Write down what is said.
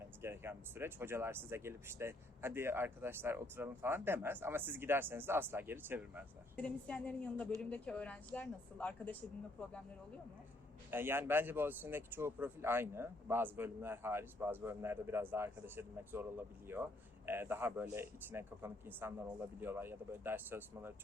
Gereken bir süreç. Hocalar size gelip işte hadi arkadaşlar oturalım falan demez ama siz giderseniz de asla geri çevirmezler. Akademisyenlerin yanında bölümdeki öğrenciler nasıl? Arkadaş edinme problemleri oluyor mu? Yani bence Boğaziçi'ndeki çoğu profil aynı. Bazı bölümler hariç, bazı bölümlerde biraz daha arkadaş edinmek zor olabiliyor. Daha böyle içine kapanık insanlar olabiliyorlar ya da böyle ders çalışmaları.